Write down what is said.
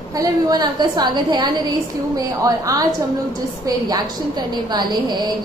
Hello everyone, आपका स्वागत है अनरेस क्यू में और आज हम लोग जिस पे रिएक्शन करने वाले हैं।